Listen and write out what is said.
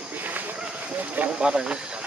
បាត់ហើយ។